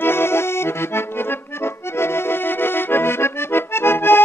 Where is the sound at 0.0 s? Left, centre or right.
Left.